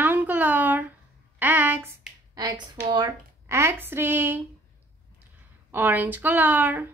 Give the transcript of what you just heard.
Brown color. X, X for X-ray. Orange color.